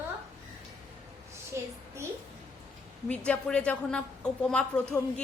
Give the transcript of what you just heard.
সেজদি। মির্জাপুরে যখন উপমা প্রথম।